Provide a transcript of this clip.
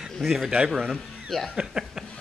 You have a diaper on him. Yeah.